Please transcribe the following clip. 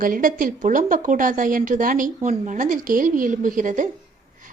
உங்களிடத்தில் புலம்பக்கூடாதா என்றுதானே உன் மனதில் கேள்வி எழும்புகிறது.